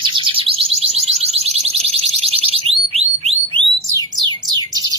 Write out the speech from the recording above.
(no speech)